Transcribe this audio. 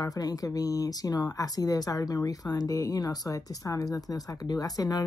For the inconvenience. You know, I see that it's already been refunded, you know, so at this time there's nothing else I could do. I said, no,